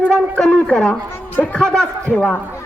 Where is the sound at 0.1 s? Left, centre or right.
Centre.